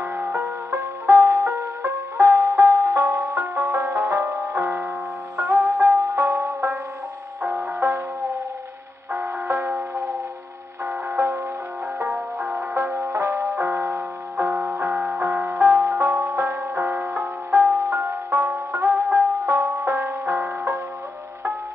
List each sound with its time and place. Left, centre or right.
0.0 s music: right
0.3 s music: right
0.7 s music: right
7.8 s music: right
9.1 s music: right
12.7 s music: right
15.6 s music: right
17.5 s music: right
17.9 s music: right
20.4 s music: right